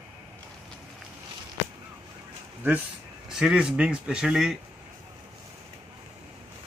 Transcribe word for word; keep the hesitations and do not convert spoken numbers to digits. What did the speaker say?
This series being specially.